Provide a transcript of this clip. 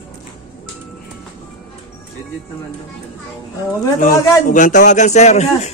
Legit naman to. Oh, huwag mo na tawagan. Huwag nang tawagan, sir.